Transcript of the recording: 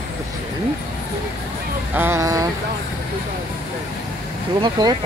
תראו מה קורה פה.